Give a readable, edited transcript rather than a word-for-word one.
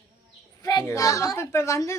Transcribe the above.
அப்ப இப்ப வந்து.